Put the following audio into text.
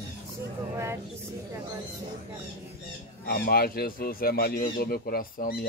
Assim como era no princípio, agora e sempre. Amém. Amar Jesus é Maria, eu dou meu coração, minha.